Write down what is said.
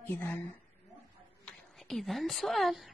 إذا سؤال.